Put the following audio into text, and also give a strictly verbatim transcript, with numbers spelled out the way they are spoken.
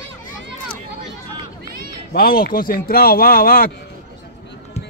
Vamos, concentrado, va, va.